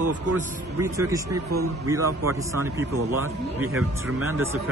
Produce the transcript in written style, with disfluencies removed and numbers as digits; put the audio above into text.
Of course, we Turkish people, we love Pakistani people a lot. We have tremendous.